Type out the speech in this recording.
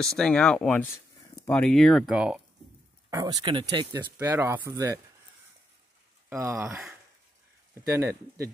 This thing out once about a year ago. I was going to take this bed off of it, but then the